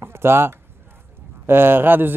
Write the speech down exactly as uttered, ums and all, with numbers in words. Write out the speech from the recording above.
Que está. Uh, rádios.